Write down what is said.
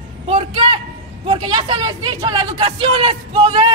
¿Por qué? Porque ya se lo he dicho, la educación es poder.